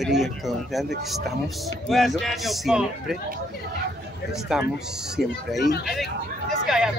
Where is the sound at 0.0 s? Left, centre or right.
Centre.